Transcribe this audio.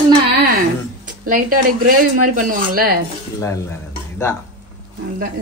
லைட்டா அப்படியே கிரேவி மாதிரி பண்ணுவாங்கல்ல. இல்ல இல்ல இல்ல, இதான். அதான்.